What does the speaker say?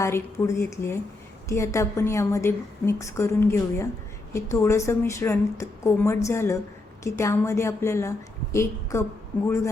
बारीक पूड घेतली आहे, ती आता आपण यामध्ये मिक्स करून घेऊया. हे थोडंसं मिश्रण कोमट झालं की त्यामध्ये आपल्याला 1 कप गूळ.